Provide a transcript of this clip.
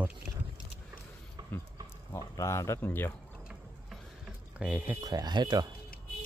Ngọn ra rất nhiều. Cây hết khỏe hết rồi.